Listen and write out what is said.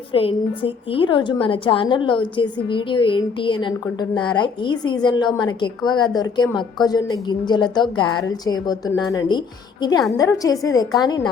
Friends, ఈరోజు మన ఛానల్లో వచ్చేసి వీడియో ఏంటి అని అనుకుంటున్నారా? ఈ సీజన్లో మనకు ఎక్కువగా దొరికే మొక్కజొన్న గింజలతో గారెలు చేయబోతున్నానండి. ఇది అందరూ చేసేదే, కానీ